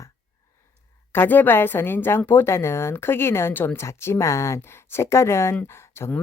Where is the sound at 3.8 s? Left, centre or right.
Left.